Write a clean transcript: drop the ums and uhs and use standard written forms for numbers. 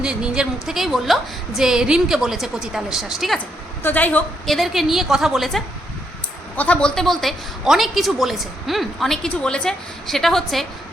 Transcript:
নিজের মুখ থেকেই বললো যে রিমকে বলেছে কচি তালের শ্বাস, ঠিক আছে। তো যাই হোক, এদেরকে নিয়ে কথা বলেছে। কথা বলতে বলতে অনেক কিছু বলেছে, অনেক কিছু বলেছে। সেটা হচ্ছে